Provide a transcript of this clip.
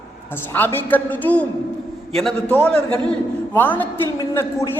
அஸ்ஹாபி கன் நுஜூம், எனது தோழர்கள் வானத்தில் மின்னக்கூடிய